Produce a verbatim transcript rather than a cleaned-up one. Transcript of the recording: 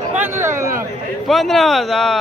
पंद्रह हजार।